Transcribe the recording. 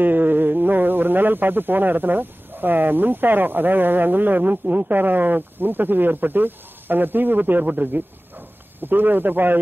இன்னும் ஒரு நிழல் பார்த்து போன இடத்துல மின்சாரம், அதாவது அங்குள்ள மின்சாரம் மின்கசிவு ஏற்பட்டு அங்க தீ விபத்து ஏற்பட்டிருக்கு. தீ விபத்தை